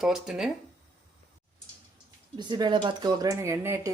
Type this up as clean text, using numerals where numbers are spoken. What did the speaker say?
ತೋರಿಸ್ತೀನಿ. ಬಿಸಿಬೇಳೆಬಾತ್ಗೆ ಒಗ್ಗರಣೆಗೆ ಎಣ್ಣೆ ಇಟ್ಟು.